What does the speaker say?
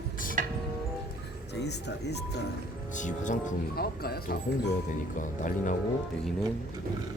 제 인스타. 지 화장품 또 홍보해야 되니까 난리 나고 여기는.